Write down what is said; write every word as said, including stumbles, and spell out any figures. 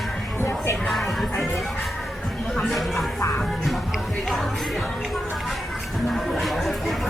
เลือกเช็คได้ที่ไฟเมื่อความเห็นสามสาม